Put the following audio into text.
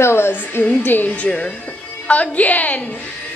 Bella's in danger. Again!